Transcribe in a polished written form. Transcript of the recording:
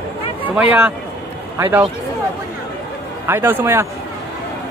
Sumaiya, high দাও, high দাও সুমাইয়া।